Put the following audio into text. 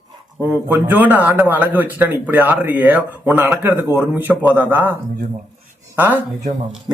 கொஞ்சோண்டு ஆண்டவன் அழகு வச்சுட்டா நீ இப்படி ஆடுறியே, உன்னை அடக்கிறதுக்கு ஒரு நிமிஷம் போதாதா? நிஜமா. ஆ? நிஜமா.